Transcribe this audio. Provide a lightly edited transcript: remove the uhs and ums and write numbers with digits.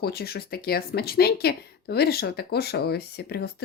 Хоче щось таке смачненьке, то вирішила також ось пригостити.